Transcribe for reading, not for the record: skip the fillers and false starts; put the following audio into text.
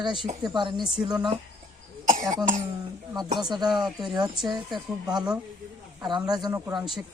শিখতে পারিনি, ছিল না। এখন মাদ্রাসাটা তৈরি হচ্ছে, তো খুব ভালো। আর আমরা যেন কোরআন শিখতে।